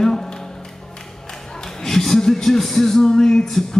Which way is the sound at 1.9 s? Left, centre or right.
Centre.